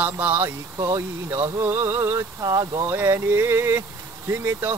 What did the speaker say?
甘い恋の歌声に君と。